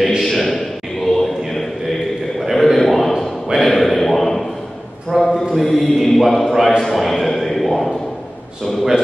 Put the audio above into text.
People at the end of the day can get whatever they want, whenever they want, practically in what price point that they want. So the question